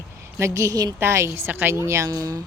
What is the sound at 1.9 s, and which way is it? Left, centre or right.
Speech, right.